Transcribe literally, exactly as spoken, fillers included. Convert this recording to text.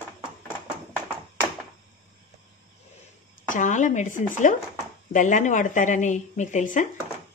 చాలా మెడిసిన్స్లో బెల్లాన్ని వాడతారని మీకు తెలుసా?